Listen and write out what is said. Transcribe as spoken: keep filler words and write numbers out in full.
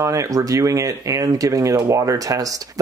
On it, reviewing it, and giving it a water test.